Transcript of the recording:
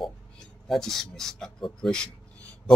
That is misappropriation. But